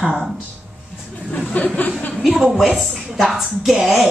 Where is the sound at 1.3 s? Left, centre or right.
Centre.